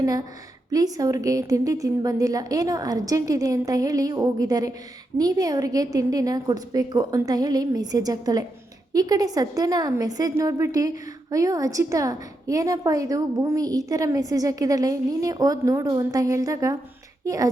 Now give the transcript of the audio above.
Please ಅವ್ರಿಗೆ ತಿಂಡಿ ತಿಂದು ಬಂದಿಲ್ಲ, ಏನೋ ಅರ್ಜೆಂಟ್ ಇದೆ ಅಂತ ಹೇಳಿ ಹೋಗಿದ್ದಾರೆ, ನೀವೇ ಅವರಿಗೆ ತಿಂಡಿನ ಕೊಡಿಸ್ಬೇಕು ಅಂತ ಹೇಳಿ ಮೆಸೇಜ್ ಹಾಕ್ತಾಳೆ. ಈ ಕಡೆ ಸತ್ಯನ ಮೆಸೇಜ್ ನೋಡಿಬಿಟ್ಟು, ಅಯ್ಯೋ ಅಜಿತ ಏನಪ್ಪ ಇದು, ಭೂಮಿ ಈ ಥರ ಮೆಸೇಜ್ ಹಾಕಿದ್ದಾಳೆ, ನೀನೇ ಓದಿ ನೋಡು ಅಂತ ಹೇಳಿದಾಗ ಈ.